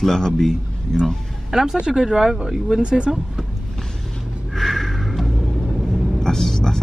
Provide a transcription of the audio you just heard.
Let her be, you know. And I'm such a good driver, you wouldn't say so? That's